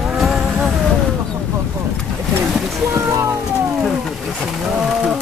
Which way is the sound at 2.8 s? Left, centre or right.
Right.